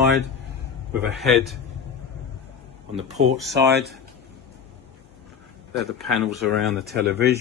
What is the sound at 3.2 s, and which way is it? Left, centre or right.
Speech, right.